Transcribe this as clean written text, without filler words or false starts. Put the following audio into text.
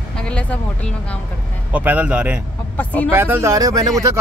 अगले सब होटल में काम करते हैं और पैदल जा रहे हैं। और पसीना और पैदल जा रहे हो। मैंने पूछा।